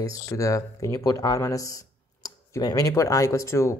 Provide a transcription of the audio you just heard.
To the, when you put r minus, when you put r equals to